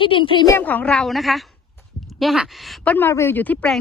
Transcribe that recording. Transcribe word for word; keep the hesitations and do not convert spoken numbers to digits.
ที่ดินพรีเมียมของเรานะคะ เนี่ยค่ะเปิ้ลมารีวิวอยู่ที่แปลง